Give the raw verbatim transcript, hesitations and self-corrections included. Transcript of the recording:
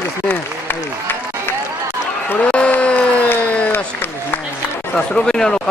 ですね。はい、これは失格ですね。さあ、スロベニアの。